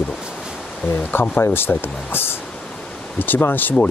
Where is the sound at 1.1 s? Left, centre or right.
Left.